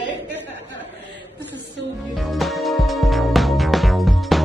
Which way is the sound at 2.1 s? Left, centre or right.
Centre.